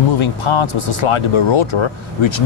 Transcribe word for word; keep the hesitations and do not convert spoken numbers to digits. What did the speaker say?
Moving parts with a slidable rotor, which